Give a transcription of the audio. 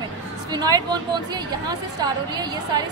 Sphenoid bone कौन सी है? यहाँ से स्टार्ट हो रही है, ये सारी।